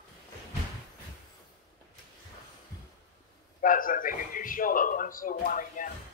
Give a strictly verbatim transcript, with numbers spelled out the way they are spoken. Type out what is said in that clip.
Scott Sensei, could you show the Unsu one again?